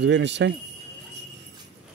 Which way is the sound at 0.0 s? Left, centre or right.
Right.